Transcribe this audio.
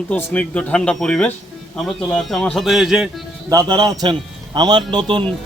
স্নিগ্ধ ঠান্ডা পরিবেশ। আমরা চলে যাচ্ছি। আমার সাথে এই যে দাদারা আছেন, আমার নতুন।